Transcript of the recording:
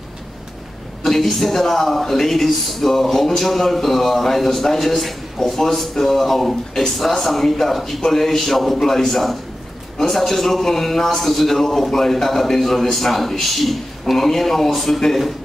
Reviste de la Ladies Home Journal până la Reader's Digest au extras anumite articole și le-au popularizat. Însă acest lucru n-a scăzut deloc popularitatea benzilor desenate și în 1900.